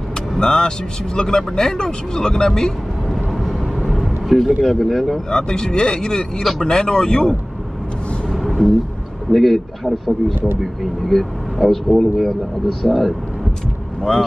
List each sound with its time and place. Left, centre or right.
0.4 s speech: centre
3.3 s vehicle: centre
3.8 s a sound: centre
4.6 s speech: centre
5.3 s speech: centre
8.4 s a sound: centre
9.3 s speech: centre